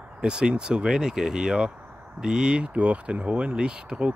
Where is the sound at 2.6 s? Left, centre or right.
Right.